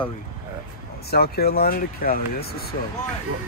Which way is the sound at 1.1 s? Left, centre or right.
Left.